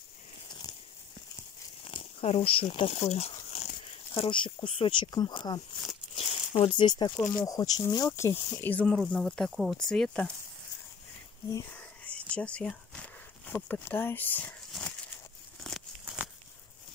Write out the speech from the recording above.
Хороший кусочек мха. Вот здесь такой мох очень мелкий, изумрудного такого цвета. И сейчас я попытаюсь.